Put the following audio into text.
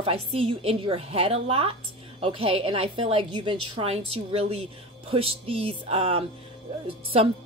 If I see you in your head a lot, okay, and I feel like you've been trying to really push these some